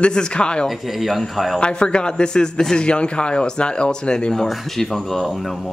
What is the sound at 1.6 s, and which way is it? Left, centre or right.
A man's voice, centre.